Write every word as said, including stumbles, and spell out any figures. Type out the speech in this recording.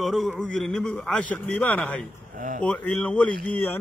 Hore wuxuu yidhi nin caashiq dhiibaanahay oo ciilan weligii.